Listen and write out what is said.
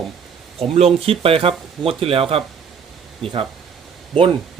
ผมลงคลิปไปครับงวดที่แล้วครับ นี่ครับ บน